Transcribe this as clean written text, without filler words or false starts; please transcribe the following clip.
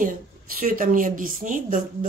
Все это мне объяснит.